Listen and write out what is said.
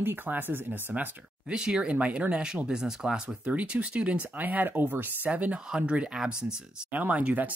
Classes in a semester. This year in my international business class with 32 students, I had over 700 absences. Now, mind you, that's